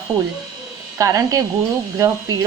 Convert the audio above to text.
ફૂલ, કારણ કે ગુરુ ગ્રહ પીળો.